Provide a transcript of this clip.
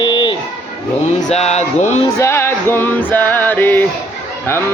Gúm za, gúm za, gúm za re.